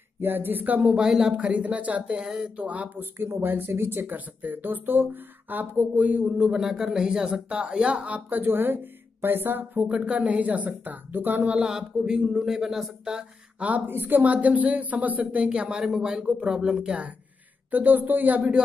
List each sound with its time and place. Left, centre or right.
0.2 s speech: right
0.9 s speech: centre
1.3 s a woman's voice: right
3.0 s a woman's voice: right
8.3 s speech: right
9.8 s a woman's voice: centre
11.5 s speech: centre
13.6 s a woman's voice: right
17.6 s a woman's voice: right